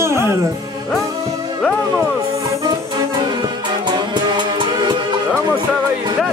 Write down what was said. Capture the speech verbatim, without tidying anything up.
Vamos. Vamos a bailar.